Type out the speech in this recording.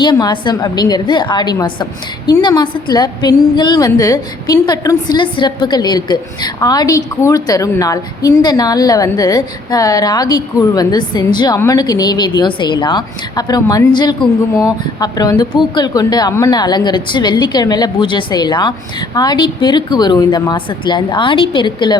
மாதம் அப்படிங்கிறது ஆடி மாதம். இந்த மாதத்தில் பெண்கள் வந்து பின்பற்றும் சில சிறப்புகள் இருக்குது. ஆடி கூழ் தரும் நாள். இந்த நாளில் வந்து ராகி கூழ் வந்து செஞ்சு அம்மனுக்கு நெய்வேத்தியம் செய்யலாம். அப்புறம் மஞ்சள் குங்குமம், அப்புறம் வந்து பூக்கள் கொண்டு அம்மனை அலங்கரித்து வெள்ளிக்கிழமையில பூஜை செய்யலாம். ஆடி பெருக்கு வரும் இந்த மாதத்தில். அந்த ஆடி பெருக்கில்.